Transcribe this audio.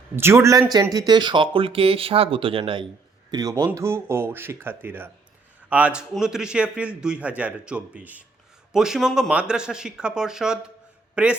জিওডল্যান্ড চ্যানেলটিতে সকলকে স্বাগত জানাই, প্রিয় বন্ধু ও শিক্ষার্থীরা। আজ 29শে এপ্রিল 2024 পশ্চিমবঙ্গ মাদ্রাসা শিক্ষা পর্ষদ প্রেস।